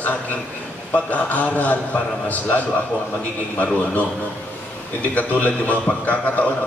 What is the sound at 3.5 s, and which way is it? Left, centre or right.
Speech, left.